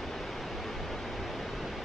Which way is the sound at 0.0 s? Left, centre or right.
Centre.